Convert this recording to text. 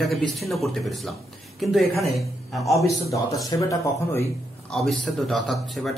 বিচ্ছিন্ন করতে পেরেছিলাম। কিন্তু এখানে অবিচ্ছেদ্য অর্থাৎ সেবাটা কখনোই অবিচ্ছেদ্যতা অর্থাৎ সেবাটা।